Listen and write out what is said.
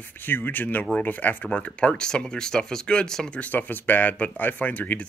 Huge in the world of aftermarket parts. Some of their stuff is good, some of their stuff is bad, but I find their heated